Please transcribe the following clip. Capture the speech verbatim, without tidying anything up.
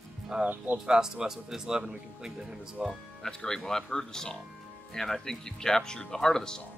uh, hold fast to us with his love, and we can cling to him as well. That's great. Well, I've heard the song, and I think you've captured the heart of the song.